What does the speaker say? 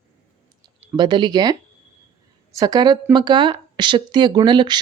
ಬದಲಿಗೆ ಸಕಾರಾತ್ಮಕ ಶಕ್ತಿಯ.